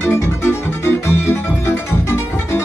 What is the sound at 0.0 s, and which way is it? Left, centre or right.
Music, left.